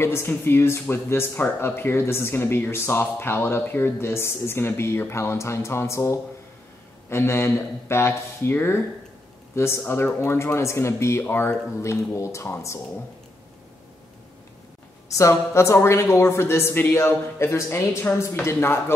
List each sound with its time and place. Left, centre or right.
0.0 s speech: left
15.0 s speech: left